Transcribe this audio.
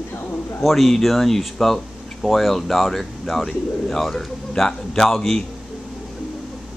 What are you doing, you spoiled daughter, doggy?